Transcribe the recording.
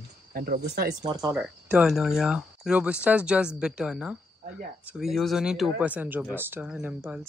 And Robusta is more taller. Taller, yeah. Robusta is just bitter, no? Yeah. So we use only 2% Robusta in Impulse.